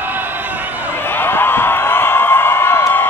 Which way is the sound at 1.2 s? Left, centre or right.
Left.